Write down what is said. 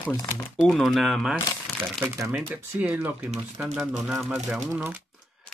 Pues uno nada más, perfectamente. Sí, es lo que nos están dando nada más de a uno.